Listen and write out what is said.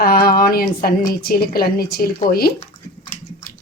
Onions అన్నీ చీలికలన్నీ చీలిపోయి.